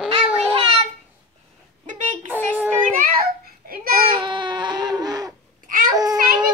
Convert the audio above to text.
And we have the big sister now. The outside.